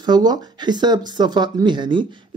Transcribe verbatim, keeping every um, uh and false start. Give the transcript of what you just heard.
فهو حساب الصفاء المهني.